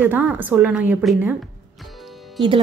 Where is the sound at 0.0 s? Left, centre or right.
Centre.